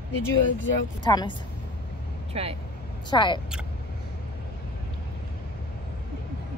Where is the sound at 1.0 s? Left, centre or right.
Centre.